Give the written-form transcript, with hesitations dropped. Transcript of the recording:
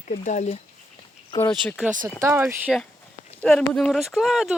Далі. Коротше, красота вообще. Зараз будемо розкладувати.